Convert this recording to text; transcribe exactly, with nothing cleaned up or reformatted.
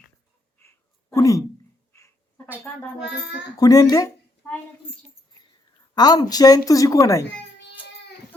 कुणी? सकाळी कांदा आणायला गेलतो. कुणी आणले? आहे ना तुमच्या. आमची आहे आणि तुझी कोण आहे?